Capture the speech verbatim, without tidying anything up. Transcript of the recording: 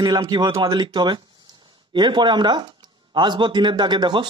নিলাম কীভাবে তোমাদের লিখতে হবে। এরপরে আমরা আসবো তিনের দাগে। দেখো।